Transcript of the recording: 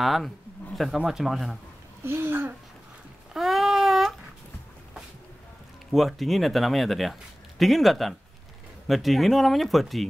San, kamu aja makan sana. Buah dingin ya namanya tadi ya. Dingin nggak, Tan? Nggak dingin, oh namanya buah dingin.